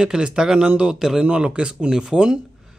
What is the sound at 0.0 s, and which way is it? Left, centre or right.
Speech, centre.